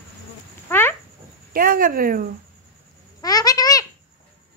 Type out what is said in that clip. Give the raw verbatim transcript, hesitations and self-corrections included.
क्या कर रहे हो?